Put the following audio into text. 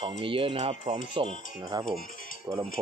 ของมีเยอะนะครับ พร้อมส่งนะครับผมตัวลำโพ